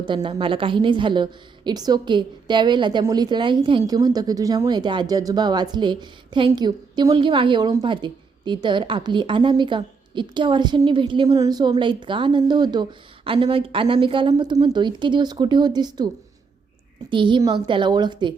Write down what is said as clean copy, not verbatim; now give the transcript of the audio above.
त्यांना मला काही नाही झालं, it's okay. त्यावेळेला त्या मुलीलाही thank you म्हणतो की तुझ्यामुळे त्या आजी आजोबा वाचले, thank you. ती मुलगी मागे वळून पाहते, ती तर आपली अनामिका. इतक्या वर्षांनी भेटली म्हणून सोमला इतका आनंद होतो. अनामिकाला मग तो म्हणतो, इतके दिवस कुठे होतीस तू? तीही मग त्याला ओळखते.